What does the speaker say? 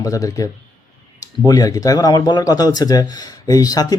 যাদেরকে বলি আর কি। তো এখন আমার বলার কথা হচ্ছে যে এই সাথী।